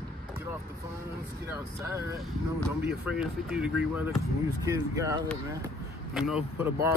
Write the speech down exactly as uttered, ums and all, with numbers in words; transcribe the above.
Get off the phones, get outside. You know, don't be afraid of fifty degree weather. 'Cause when we was kids, we got out here, man. You know, put a ball.